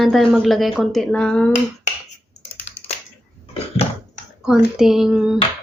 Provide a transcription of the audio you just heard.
Tayo maglagay konti ng konting.